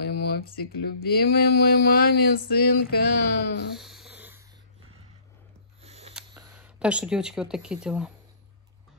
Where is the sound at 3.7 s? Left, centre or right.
Centre.